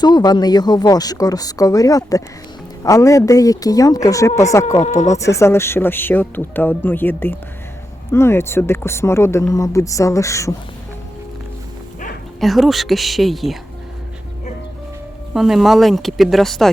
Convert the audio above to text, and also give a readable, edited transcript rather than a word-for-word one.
Його важко розковиряти, але деякі ямки вже позакапала. Це залишила ще отут одну єдину. Ну і оцю дику смородину, мабуть, залишу. Грушки ще є. Вони маленькі, підростають.